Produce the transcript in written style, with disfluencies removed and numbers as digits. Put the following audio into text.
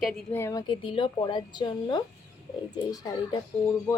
দিদিভাই আমাকে দিল পরার জন্য, এই যে এই শাড়িটা পরবো।